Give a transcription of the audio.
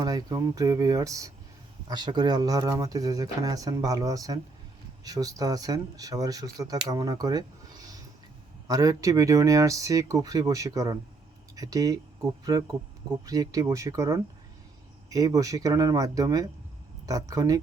আলাইকুম প্রিয় ভিউয়ার্স, আশা করি আল্লাহর রহমতে যে যেখানে আছেন ভালো আছেন, সুস্থ আছেন। সবার সুস্থতা কামনা করে আরও একটি ভিডিও নিয়ে আসছি, কুফরি বশীকরণ। এটি কুফরি একটি বশীকরণ। এই বশীকরণের মাধ্যমে তাৎক্ষণিক।